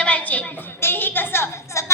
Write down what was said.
ठेवायचे. तेही कसं? सकाळी.